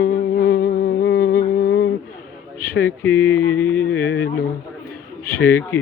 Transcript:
সে কি এলো, সে কি।